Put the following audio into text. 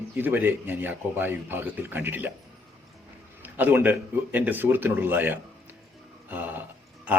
ഇതുവരെ ഞാൻ യാക്കോബായ വിഭാഗത്തിൽ കണ്ടിട്ടില്ല. അതുകൊണ്ട് എന്റെ സുഹൃത്തിനോടുള്ളതായ ആ